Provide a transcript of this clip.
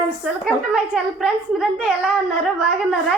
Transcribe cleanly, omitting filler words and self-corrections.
Welcome to my channel friends. మీరంతా ఎలా ఉన్నారు? బాగున్నారా?